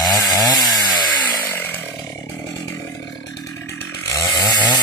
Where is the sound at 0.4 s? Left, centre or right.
Left.